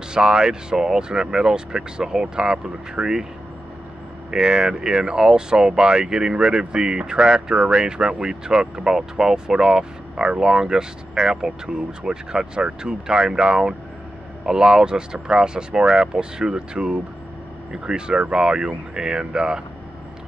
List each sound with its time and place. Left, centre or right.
0.1 s speech: centre
4.3 s speech: centre